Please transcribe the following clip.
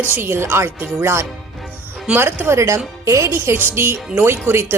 அதிர்ச்சியில் ஆழ்த்தியுள்ளார். மருத்துவரிடம் ADHD நோய் குறித்து